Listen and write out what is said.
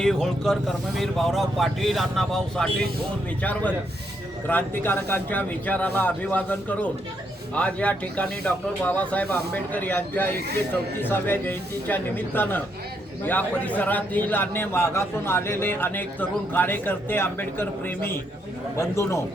होळकर, कर्मवीर भाऊराव पाटील, अण्णाभाऊ साठे, थोर विचारवंत क्रांतिकारकांच्या विचाराला अभिवादन करून आज या ठिकाणी डॉक्टर बाबासाहेब आंबेडकर यांच्या 134व्या जयंतीच्या निमित्तानं या परिसरातील अन्य भागातून आलेले अनेक तरुण कार्यकर्ते, आंबेडकर प्रेमी बंधूनो.